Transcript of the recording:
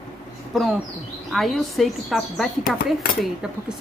Pronto. Aí eu sei que vai ficar perfeita, porque